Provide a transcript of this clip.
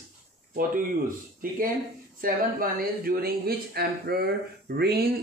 Portuguese. ठीक है. Seventh one is during which emperor reign